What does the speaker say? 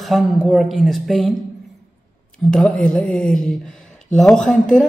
Handwork in Spain. La hoja entera.